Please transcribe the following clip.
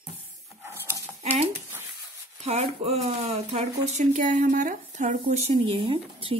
And third question क्या है हमारा? थर्ड क्वेश्चन ये है, 3।